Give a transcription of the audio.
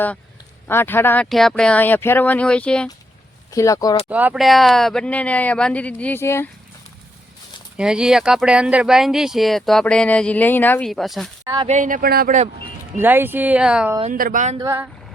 8, 8:30 આપણે અહીંયા ફેરવવાની હોય છે ખીલા કોરો. તો આપણે આ બંનેને અહીંયા બાંધી દીધી છે. હજી એક આપણે અંદર બાંધી છે, તો આપણે એને હજી લઈને આવી પાછા. આ બેને પણ આપણે જાય છે અંદર બાંધવા.